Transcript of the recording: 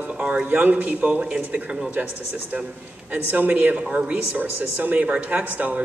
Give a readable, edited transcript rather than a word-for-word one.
Our young people into the criminal justice system, and so many of our resources, so many of our tax dollars.